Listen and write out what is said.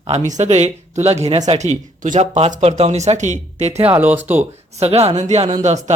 आम्ही सगळे तुला घेण्यासाठी, तुझ्या पाच परतावणीसाठी तेथे आलो असतो. सगळा आनंदी आनंद असता.